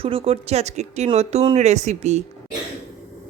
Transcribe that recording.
শুরু করছি আজকে একটি নতুন রেসিপি।